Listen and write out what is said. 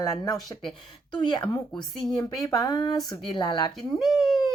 လာနှောက်ယှက်တယ်သူ့ရဲ့အမှုကိုစီရင်ပေးပါဆိုပြီးလာလာပြီးနေ။